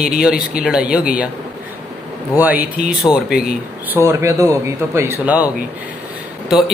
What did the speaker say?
मेरी और इसकी लड़ाई हो गई है। वो आई थी 100 रुपये की, 100 रुपये दो होगी तो भाई सुलह होगी। तो।